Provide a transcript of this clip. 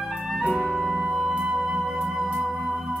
(no speech)